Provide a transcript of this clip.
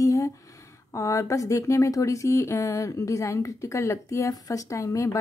है और बस देखने में थोड़ी सी डिज़ाइन क्रिटिकल लगती है फर्स्ट टाइम में।